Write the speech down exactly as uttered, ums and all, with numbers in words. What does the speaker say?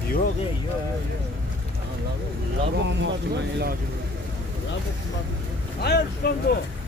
Yo'q, yo'q, yo'q, yo'q. Labo qimmat, iloji yo'q. Hayır, bu.